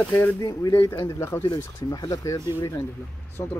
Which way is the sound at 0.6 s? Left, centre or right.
Left.